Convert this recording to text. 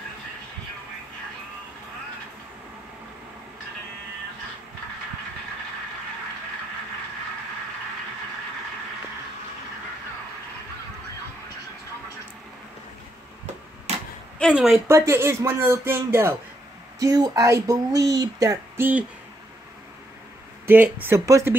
Anyway, but there is one little thing though. Do I believe that they're supposed to be